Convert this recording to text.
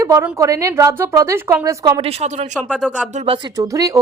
বরণ করে নেন রাজ্য প্রদেশ কংগ্রেস কমিটির সাধারণ সম্পাদক আব্দুল বাসির চৌধুরী।